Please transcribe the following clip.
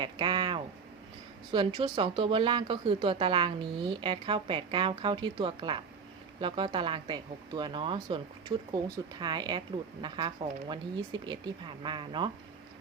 89 ส่วนชุด 2 ตัวบนล่างก็คือตัวตารางนี้แอดเข้า 89 เข้าที่ตัวกลับ แล้วก็ตารางแตก 6 ตัวเนาะ ส่วนชุดโค้งสุดท้ายแอดหลุดนะคะของวันที่ 21 ที่ผ่านมาเนาะ